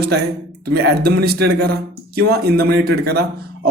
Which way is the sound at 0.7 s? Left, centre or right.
Right.